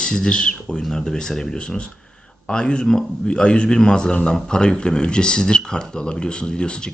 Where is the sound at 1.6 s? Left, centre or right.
Left.